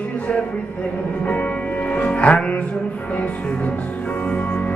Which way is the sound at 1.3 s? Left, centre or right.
Left.